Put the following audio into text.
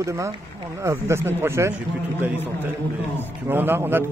Demain, la semaine prochaine. J'ai plus toute la liste en tête, mais on a.